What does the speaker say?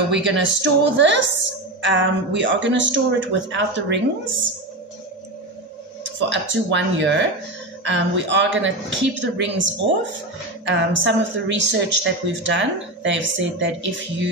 We're going to store this. We are going to store it without the rings for up to 1 year. We are going to keep the rings off. Some of the research that we've done, they've said that if you